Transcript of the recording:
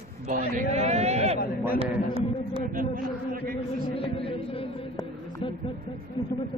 Bowling. Bowling.